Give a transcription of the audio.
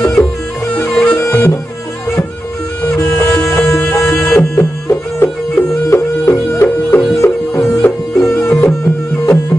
(no speech)